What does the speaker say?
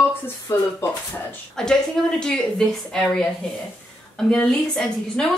Box is full of box hedge. I don't think I'm going to do this area here. I'm going to leave this empty because no one's